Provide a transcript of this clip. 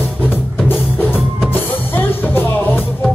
But first of all, before